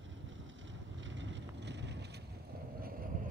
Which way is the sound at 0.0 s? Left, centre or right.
Right.